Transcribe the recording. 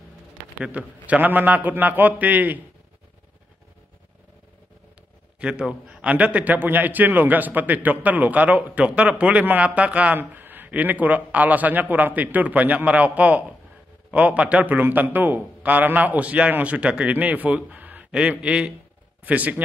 Gitu. Jangan menakut-nakuti. Gitu. Anda tidak punya izin loh, nggak seperti dokter loh. Kalau dokter boleh mengatakan ini kurang, alasannya kurang tidur, banyak merokok. Oh, padahal belum tentu, karena usia yang sudah gini, fisiknya.